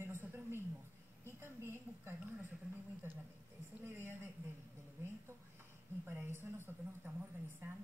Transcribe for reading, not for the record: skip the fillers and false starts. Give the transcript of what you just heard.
De nosotros mismos y también buscarnos a nosotros mismos internamente. Esa es la idea del evento y para eso nosotros nos estamos organizando.